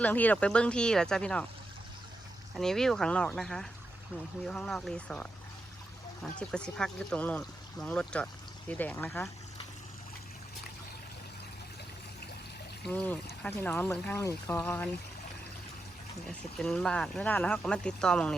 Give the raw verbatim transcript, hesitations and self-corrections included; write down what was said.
เรื่องที่เราไปเบิ้งที่แล้วจ้าพี่น้อง อันนี้วิวข้างนอกนะคะนี่วิวข้างนอกรีสอร์ท น้องจิ๊บก็สิพักอยู่ตรงนู้นมองรถจอดสีแดงนะคะ นี่พาพี่น้องมาเบิ่งทางนี้ก่อน นี่ก็สิเป็นบ้านเวลานะเขาก็มาติดต่อหมองนี้